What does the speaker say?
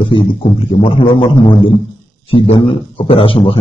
Dafay compliqué. Moo tax loolu moo tax moo leen fii benn opération boo xam.